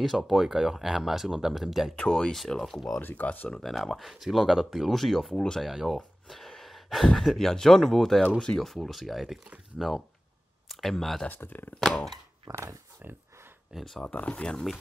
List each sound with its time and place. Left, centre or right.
0.0 s speech: centre
2.0 s speech: centre
2.3 s speech: centre
3.0 s speech: left
3.6 s speech: centre
11.3 s speech: left
12.4 s speech: right
13.7 s speech: centre
14.0 s speech: left